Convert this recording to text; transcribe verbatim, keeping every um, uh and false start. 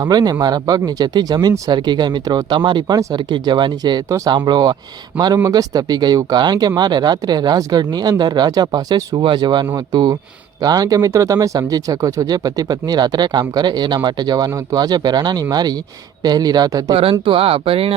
સાંભળીને મારા પગ નીચેથી જમીન સરકી ગઈ મિત્રો, તમારી પણ સરકી જ જવાની છે. તો સાંભળો, મારું મગજ તપી ગયું, કારણ કે મારે રાત્રે રાજગઢની અંદર રાજા પાસે સુવા જવાનું હતું. કારણ કે મિત્રો, તમે સમજી જ શકો છો, જે પતિ પત્ની રાત્રે કામ કરે એના માટે જવાનું હતું. આજે પેરાણાની મારી પહેલી રાત હતી, પરંતુ આ પરિણામ.